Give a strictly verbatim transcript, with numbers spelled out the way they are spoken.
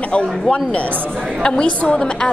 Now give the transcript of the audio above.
A oneness. And we saw them as